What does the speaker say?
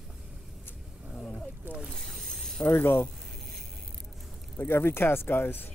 There we go. Like every cast, guys.